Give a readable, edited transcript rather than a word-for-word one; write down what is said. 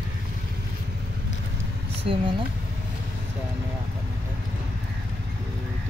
Same है ना? Same है।